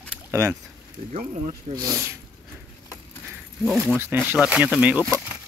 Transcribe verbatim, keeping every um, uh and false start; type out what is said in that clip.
Tá vendo? Peguei um monte aqui agora. Tem algumas, tem a tilapinha também. Opa!